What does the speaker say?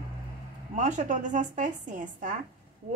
Mancha todas as pecinhas, tá?